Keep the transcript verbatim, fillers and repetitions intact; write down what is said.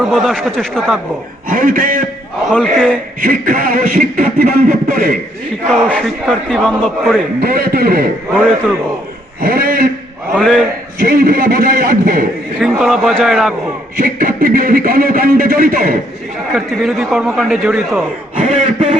সর্বদা সচেষ্ট থাকব। হলকে হলকে শিক্ষা ও শিক্ষার্থী বান্ধব করে শিক্ষা ও শিক্ষার্থী বান্ধব করে গড়ে তুলব। গড়ে তুলব। হলের হলের শৃঙ্খলা বজায় রাখব। শৃঙ্খলা বজায় রাখব। শিক্ষার্থী বিরোধী কর্মকাণ্ডে জড়িত শিক্ষার্থী বিরোধী কর্মকাণ্ডে জড়িত হলের।